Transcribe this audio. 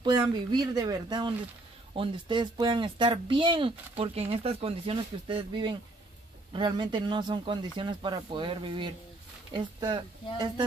Puedan vivir de verdad, donde ustedes puedan estar bien, porque en estas condiciones que ustedes viven realmente no son condiciones para poder vivir. Esta